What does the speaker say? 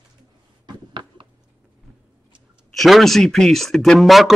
Jersey piece, DeMarco